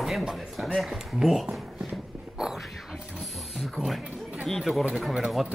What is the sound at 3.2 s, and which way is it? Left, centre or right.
Printer, centre.